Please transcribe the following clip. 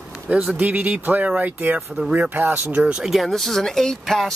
There's the DVD player right there for the rear passengers. Again, this is an 8-passenger.